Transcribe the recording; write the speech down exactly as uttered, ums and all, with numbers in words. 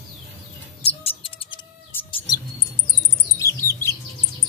(no speech)